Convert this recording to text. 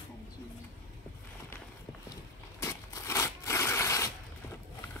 ធំជាង។